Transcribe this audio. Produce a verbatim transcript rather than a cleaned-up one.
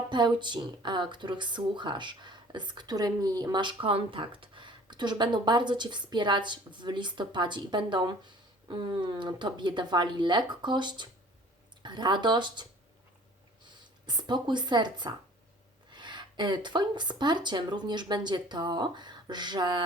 Terapeuci, których słuchasz, z którymi masz kontakt, którzy będą bardzo Cię wspierać w listopadzie i będą mm, Tobie dawali lekkość, radość, spokój serca. Twoim wsparciem również będzie to, że